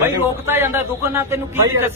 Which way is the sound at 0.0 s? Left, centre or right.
Centre.